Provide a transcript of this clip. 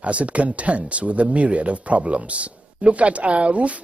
as it contends with a myriad of problems. Look at our roof.